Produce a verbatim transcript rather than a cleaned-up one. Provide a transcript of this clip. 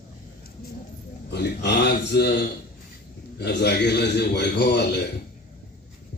आणि आज या जागेला जे वैभव आलंय.